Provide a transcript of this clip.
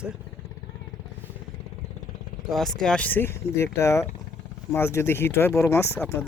তো আজকে আসছি, দু একটা মাছ যদি হিট হয়, বড় মাছ, আপনাদের।